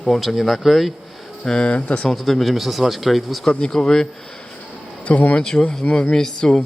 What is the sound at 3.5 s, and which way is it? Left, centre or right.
Speech, centre.